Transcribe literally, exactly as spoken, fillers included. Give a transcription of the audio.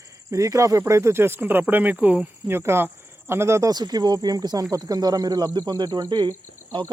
మీరు ఈ క్రాప్ ఎప్పుడైతే చేసుకుంటారో అప్పుడే మీకు ఈ యొక్క అన్నదాత సుఖీభవ పిఎం కిసాన్ పథకం ద్వారా మీరు లబ్ధి పొందేటువంటి అవకాశం.